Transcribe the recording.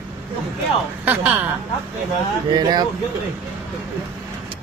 นกแก้วครับ โอเคนะครับ เยอะเลย